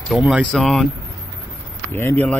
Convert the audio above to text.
Dome lights on, the ambient light.